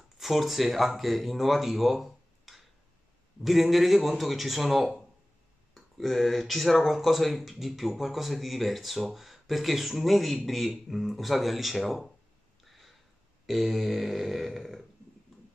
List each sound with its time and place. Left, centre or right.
0.2 s a man's voice: centre
12.6 s a sound: centre
13.5 s a man's voice: centre